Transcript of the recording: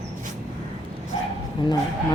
Ano.